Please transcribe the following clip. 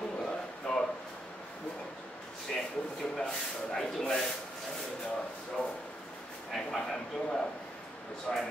Nữa rồi bước xẹt bước một chút ra rồi đẩy chân lên, đẩy lên rồi vô này, cái mặt này một chút vào rồi xoay.